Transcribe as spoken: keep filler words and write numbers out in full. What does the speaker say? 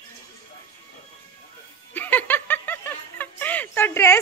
ତ ଡ୍ରେସ୍।